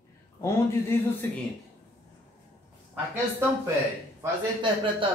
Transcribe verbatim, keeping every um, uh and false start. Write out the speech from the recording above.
Onde diz o seguinte: a questão pede fazer a interpretação.